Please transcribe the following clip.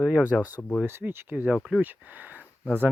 Я взяв з собою свічки, взяв ключ.